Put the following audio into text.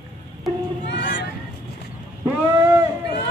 2.